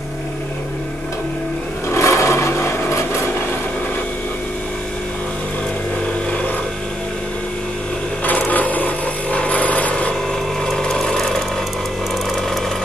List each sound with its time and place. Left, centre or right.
1.9 s filing: left
8.3 s a sound: left
10.6 s sewing machine: centre
11.1 s tools: centre